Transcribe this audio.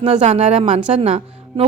जाणाऱ्या माणसांना.